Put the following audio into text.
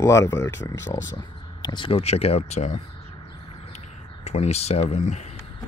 A lot of other things also. Let's go check out 27.